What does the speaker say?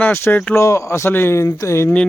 స్టేట్లో అసలు ఇన్ని.